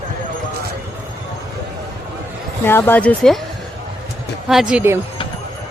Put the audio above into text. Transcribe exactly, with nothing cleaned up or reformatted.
ને આ બાજુ છે આજી ડેમ.